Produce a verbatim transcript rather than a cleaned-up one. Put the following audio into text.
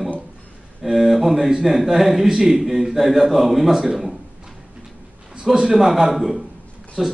も、えー、本年いちねん大変厳しい時代だとは思いますけども、少しでも明るく、そして。